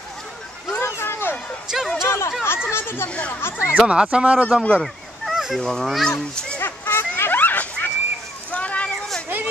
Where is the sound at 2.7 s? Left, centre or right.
Left.